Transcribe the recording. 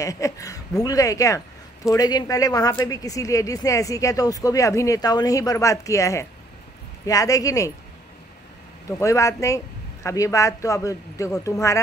भूल गए क्या? थोड़े दिन पहले वहाँ पे भी किसी लेडीज़ ने ऐसी किया तो उसको भी अभिनेताओं ने ही बर्बाद किया है, याद है कि नहीं? तो कोई बात नहीं, अब ये बात तो अब देखो तुम्हारा।